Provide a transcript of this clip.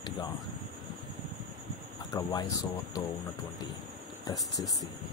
అక్కడ వాయిస్ ఓవర్తో ఉన్నటువంటి ప్రెస్ చేసి.